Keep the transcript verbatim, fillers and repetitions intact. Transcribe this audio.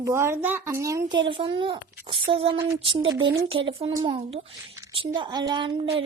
Bu arada annemin telefonu kısa zaman içinde benim telefonum oldu. İçinde alarmları.